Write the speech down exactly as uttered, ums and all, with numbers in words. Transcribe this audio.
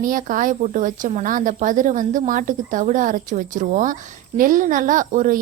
தனியாக காய போட்டு வச்சோம்னா அந்த பதிரை வந்து மாட்டுக்கு தவிட அரைச்சி வச்சுருவோம். நெல் நல்லா ஒரு.